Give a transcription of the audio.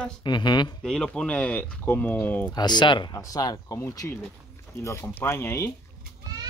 De ahí lo pone como asar. Asar, como un chile. Y lo acompaña ahí.